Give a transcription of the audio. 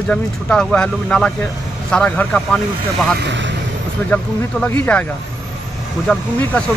जमीन छूटा हुआ है, लोग नाला के सारा घर का पानी उसमें बहाते हैं, उसमें जलकुंभी तो लग ही जाएगा। वो जलकुंभी का।